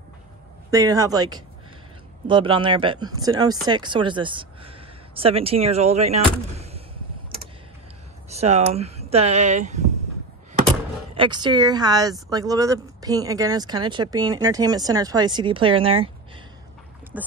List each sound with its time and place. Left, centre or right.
0.7 s speech: centre
8.3 s speech: centre
11.1 s speech: centre
17.1 s speech: centre